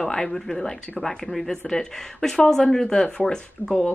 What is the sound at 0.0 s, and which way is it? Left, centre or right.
A woman's voice, centre.